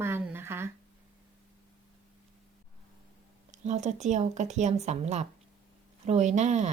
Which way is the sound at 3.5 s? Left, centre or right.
Right.